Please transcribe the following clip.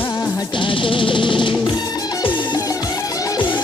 हटा दो।